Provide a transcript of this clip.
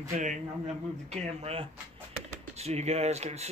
Thing. I'm gonna move the camera so you guys can see.